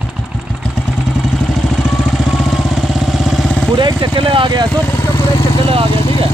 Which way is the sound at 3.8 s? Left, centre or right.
Right.